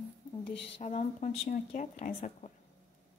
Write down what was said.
Deixa eu só dar um pontinho aqui atrás agora.